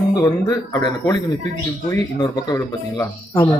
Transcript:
வந்து வந்து அப்படி அந்த கோழி குஞ்சு தூக்கிட்டு போய் இன்னொரு பக்கம் விடும் பார்த்தீங்களா? ஆமாம்.